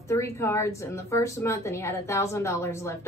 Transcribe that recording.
3 cards in the first month and he had $1,000 left